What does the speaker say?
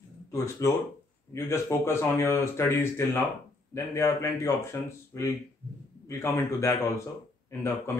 to explore. You just focus on your studies till now. Then there are plenty of options. We'll come into that also in the upcoming.